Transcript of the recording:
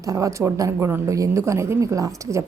తర్వాత చూడడానికి కూడా ఉండవు. ఎందుకు అనేది మీకు లాస్ట్కి చెప్తాను.